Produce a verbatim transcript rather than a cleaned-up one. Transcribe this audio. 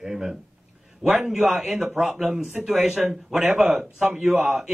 Amen. When you are in the problem situation, whatever some you are.